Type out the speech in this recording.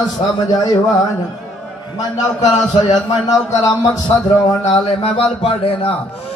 سمجھائی ونڄ۔ میں نوکر ہاں سید، میں نوکر ہاں، مقصد رووݨ آلے، میں ول پڑھ ݙینا۔